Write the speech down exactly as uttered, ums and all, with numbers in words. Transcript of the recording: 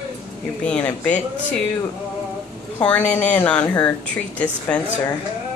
You're being a bit too horning in on her treat dispenser.